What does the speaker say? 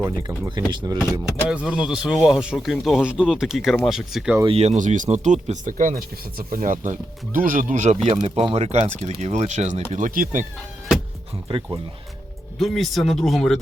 З механічним режимом. Маю звернути свою увагу, що, окрім того, що тут такий кармашок цікавий є. Ну, звісно, тут підстаканечки, все це понятно. Дуже-дуже об'ємний по-американськи такий величезний підлокітник. Прикольно. До місця на другому ряду.